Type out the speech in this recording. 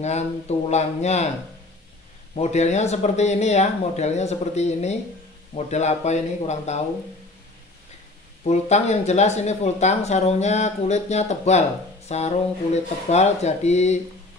Dengan tulangnya. Modelnya seperti ini ya, modelnya seperti ini. Model apa ini kurang tahu. Full tang yang jelas ini full tang, sarungnya kulitnya tebal, sarung kulit tebal, jadi